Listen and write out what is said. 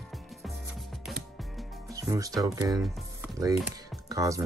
Smooth Token, Lake, Cosmic.